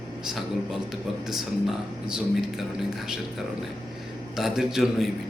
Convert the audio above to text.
ছাগল পালতে পারতেছেন না জমির কারণে, ঘাসের কারণে, তাদের জন্য এই।